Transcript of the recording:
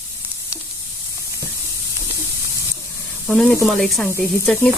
म्हणून मी तुम्हाला एक सांगते, ही चटणी.